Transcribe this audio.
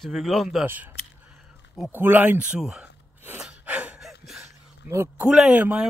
Ty wyglądasz, ukulańcu. No kuleje mają.